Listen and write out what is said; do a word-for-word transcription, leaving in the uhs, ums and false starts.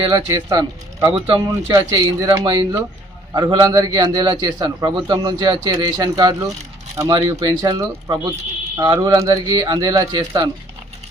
చేస్తాను. ప్రభుత్వం నుంచి వచ్చే ఇందిరమ్మ ఇండ్లు అర్హులందరికీ అందేలా చేస్తాను. ప్రభుత్వం నుంచి వచ్చే రేషన్ కార్డులు మరియు పెన్షన్లు ప్రభు అర్హులందరికీ అందేలా చేస్తాను.